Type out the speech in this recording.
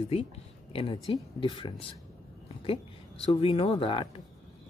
The energy difference. Okay, so we know that.